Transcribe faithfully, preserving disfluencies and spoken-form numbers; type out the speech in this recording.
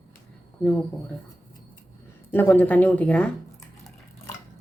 கொஞ்சம் உப்பு போடு. இன்னும் கொஞ்சம் தண்ணி ஊற்றிக்கிறேன்.